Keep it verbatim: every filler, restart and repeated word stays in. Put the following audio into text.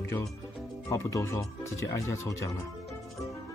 我们就话不多说，直接按下抽奖了。